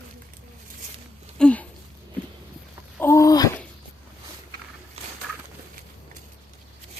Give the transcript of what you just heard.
โอ้ย